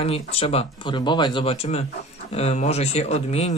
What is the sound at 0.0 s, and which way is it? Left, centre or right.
Speech, left.